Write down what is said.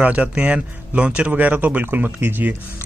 आ जाते हैं। लॉन्चर वगैरह तो बिल्कुल मत कीजिए।